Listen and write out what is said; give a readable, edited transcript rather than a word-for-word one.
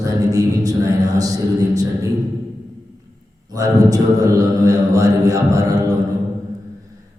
దాన్ని దీవించు నాయన, ఆశీర్వదించండి. వారి ఉద్యోగాల్లోనూ వారి వ్యాపారాల్లోనూ.